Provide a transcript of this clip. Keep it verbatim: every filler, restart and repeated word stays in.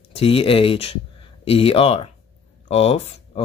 T H E R, of.